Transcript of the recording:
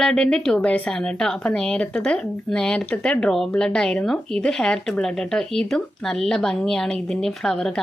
ബ്ലഡിന്റെ ട്യൂബേഴ്സാണ് കേട്ടോ. അപ്പോൾ നേരത്തെ ഡ്രോ ബ്ലഡ് ആയിരുന്നു, ഇത് ഹെയർ ബ്ലഡ് കേട്ടോ. ഇതും നല്ല ഭംഗിയാണ് ഇതിന്റെ ഫ്ലവർ.